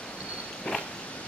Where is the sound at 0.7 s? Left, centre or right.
Left.